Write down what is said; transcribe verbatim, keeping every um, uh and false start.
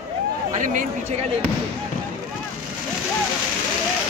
अरे मेन पीछे का ले।